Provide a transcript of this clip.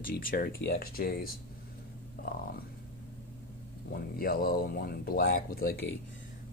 Jeep Cherokee XJs. One in yellow and one in black with like a